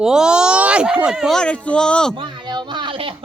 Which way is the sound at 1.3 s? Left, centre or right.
Centre.